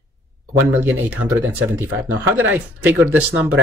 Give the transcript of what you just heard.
1,875,000. Now, how did I figure this number